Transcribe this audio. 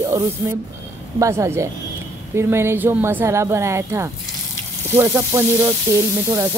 और उसमें बास आ जाए। फिर मैंने जो मसाला बनाया था, थोड़ा सा पनीर और तेल में थोड़ा सा।